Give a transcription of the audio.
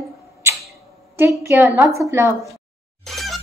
Take care, lots of love.